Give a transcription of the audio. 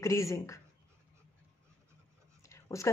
Decreasing. उसका।